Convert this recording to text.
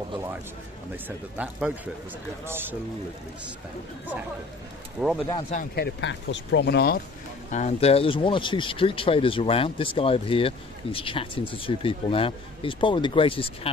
Of their lives, and they said that that boat trip was absolutely spectacular. We're on the downtown Kato Paphos promenade, and there's one or two street traders around. This guy over here, he's chatting to two people now. He's probably the greatest